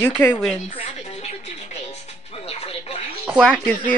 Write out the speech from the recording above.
UK wins. Quack is here.